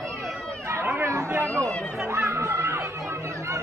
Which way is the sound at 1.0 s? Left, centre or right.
Right.